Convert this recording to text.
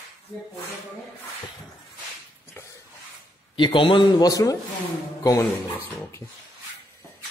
ये common washroom है, common वाला वॉशरूम, ओके।